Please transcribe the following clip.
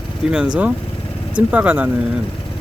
뛰면서 찐빠가 나는.